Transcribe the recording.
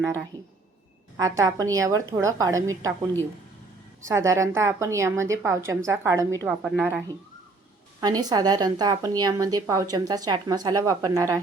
आहे. आता आपण यावर थोडं काळं मीठ टाकून घेऊ. साधारणतः आपण यामध्ये पाव चमचा काळं मीठ वापरणार आहे आणि साधारणतः आपण यामध्ये पाव चमचा चाट मसाला वापरणार आहे.